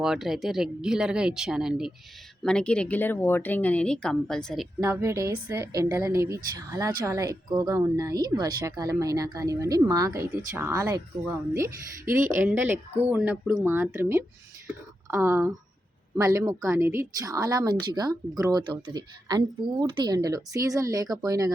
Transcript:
Water అయితే రెగ్యులర్గా ఇచ్చానండి. మనకి రెగ్యులర్ వాటరింగ్ అనేది కంపల్సరీ. నౌ ఏ డేస్ ఎండలు అనేవి చాలా చాలా ఎక్కువగా ఉన్నాయి. వర్షాకాలం అయినా కానివ్వండి, మాకైతే చాలా ఎక్కువగా ఉంది. ఇది ఎండలు ఎక్కువ ఉన్నప్పుడు మాత్రమే మల్లె మొక్క అనేది చాలా మంచిగా గ్రోత్ అవుతుంది. అండ్ పూర్తి ఎండలు సీజన్ లేకపోయినా.